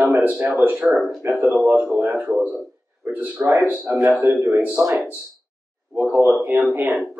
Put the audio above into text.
An established term, methodological naturalism, which describes a method of doing science. We'll call it MN.